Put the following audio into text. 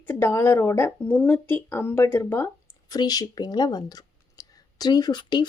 டாலரோட 350 ரூபாய் ஃப்ரீ ஷிப்பிங்கில் வந்துடும். 350.